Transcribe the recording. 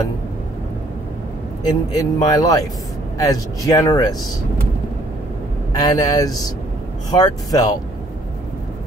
In my life as generous and as heartfelt.